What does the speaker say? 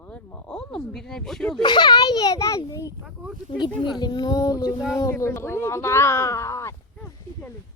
Bağırma oğlum, birine bir şey oluyor. Hayır anne. Bak orada tepe var. Gitmeyelim ne olur ne olur. Oraya gidelim. Gidelim.